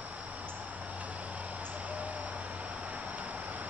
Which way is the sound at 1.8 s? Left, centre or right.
Right.